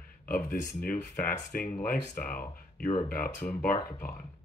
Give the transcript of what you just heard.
of this new fasting lifestyle you're about to embark upon.